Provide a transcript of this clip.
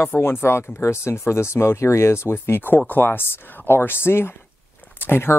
Now for one final comparison for this mode, here he is with the Core Class Arcee and her